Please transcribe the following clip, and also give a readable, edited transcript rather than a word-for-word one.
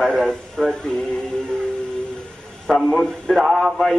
Saraswati సముద్రావయ.